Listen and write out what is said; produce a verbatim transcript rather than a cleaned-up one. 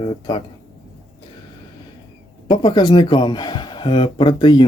Так. По показникам: е, протеїн.